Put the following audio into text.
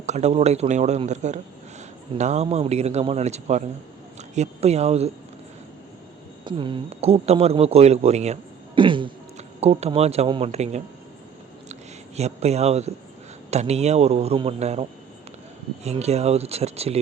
கடவுளுடைய துணையோடு இருந்திருக்காரு. நாம் அப்படி இருக்கோமா நினச்சி பாருங்கள். எப்பயாவது கூட்டமாக இருக்கும்போது கோயிலுக்கு போகிறீங்க, கூட்டமாக ஜெபம் பண்ணுறீங்க. எப்பயாவது தனியாக ஒரு ஒரு மணி நேரம் எங்கேயாவது சர்ச்சிலேயோ.